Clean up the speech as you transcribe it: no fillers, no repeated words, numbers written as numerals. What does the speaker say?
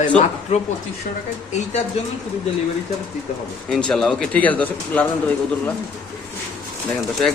মাত্র 2500 টাকা, এইটার জন্য শুধু ডেলিভারি চার্জ দিতে হবে। ইনশাল্লাহ। ওকে, ঠিক আছে দর্শক, লাড়েন তো এই কবুতরগুলো দেখেন দর্শক।